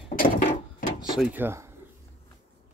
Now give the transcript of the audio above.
Sika.